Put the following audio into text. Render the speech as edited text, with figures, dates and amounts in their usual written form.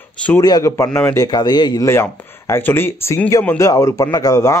சூர்யாவுக்கு பண்ண வேண்டிய கதையே இல்லையாம். ஆக்சுவலி சிங்கம் வந்து அவருக்கு பண்ண கதை தான்.